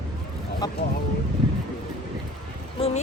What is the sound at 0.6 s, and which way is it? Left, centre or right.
Speech, centre.